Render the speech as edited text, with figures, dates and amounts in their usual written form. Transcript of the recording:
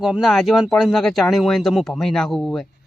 ગામના આજીવન પડે ને કે ચાણી હોય ને તો હું ભમાઈ નાખું હોય.